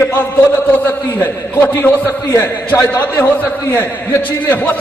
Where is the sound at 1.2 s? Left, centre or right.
Left.